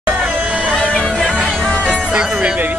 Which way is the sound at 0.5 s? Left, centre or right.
Right.